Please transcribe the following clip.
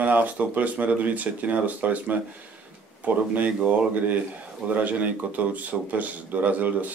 Vstoupili jsme do druhé třetiny a dostali jsme podobný gól, kdy odražený kotouč soupeř dorazil do